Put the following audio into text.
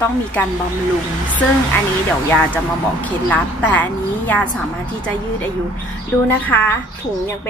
ต้องมีการบำรุง ซึ่งอันนี้เดี๋ยวยาจะมาบอกเคล็ดลับ แต่อันนี้ยาสามารถที่จะยืดอายุดูนะคะ ถุงยังเป็น